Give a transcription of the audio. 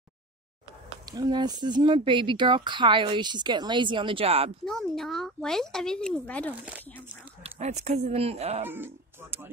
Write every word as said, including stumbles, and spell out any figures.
And this is my baby girl, Kylie. She's getting lazy on the job. No, I'm not. Why is everything red on the camera? That's because of the um,